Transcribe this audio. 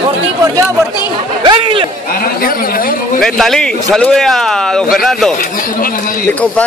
Por ti, por yo, por ti. Metalí, salude a don Fernando. Mi compadre.